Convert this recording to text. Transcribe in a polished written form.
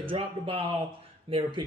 Dropped the ball, never picked.